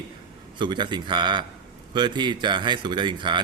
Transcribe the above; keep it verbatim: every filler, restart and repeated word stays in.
ศูนย์กระจายสินค้า เพื่อที่จะให้ศูนย์กระจายสินค้า